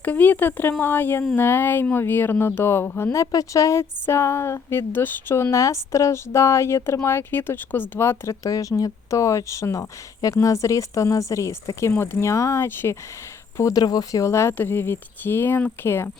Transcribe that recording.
Квіти тримає неймовірно довго, не печеться від дощу, не страждає, тримає квіточку з 2-3 тижні точно, як на зріст, то на зріст. Такі моднячі, пудрово-фіолетові відтінки.